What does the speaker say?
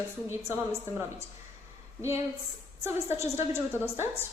Obsługi, co mamy z tym robić. Więc co wystarczy zrobić, żeby to dostać?